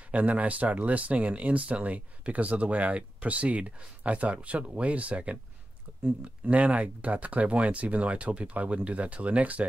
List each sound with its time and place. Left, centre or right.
0.1 s speech: right
6.4 s speech: right